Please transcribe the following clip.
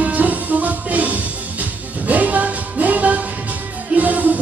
ちょっと待って。 Play back, play back 今のこと。